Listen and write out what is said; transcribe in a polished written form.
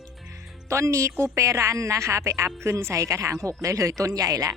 ต้นนี้กูเปรันนะคะ ไป up ขึ้นใส่กระถาง6ได้เลยต้นใหญ่แล้ว